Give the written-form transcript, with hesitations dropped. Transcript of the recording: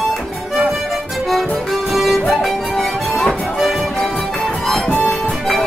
(no speech)